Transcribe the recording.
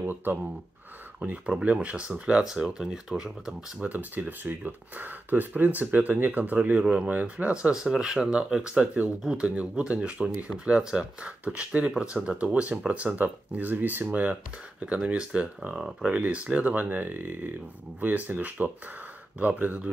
Вот там у них проблемы сейчас с инфляцией, вот у них тоже в этом стиле все идет. То есть, в принципе, это неконтролируемая инфляция совершенно. Кстати, лгут они, что у них инфляция то 4%, то 8%. Независимые экономисты провели исследования и выяснили, что два предыдущих